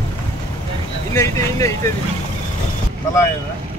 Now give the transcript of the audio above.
ఇన్నే ఇటే ఇన్నే ఇటే. తలా.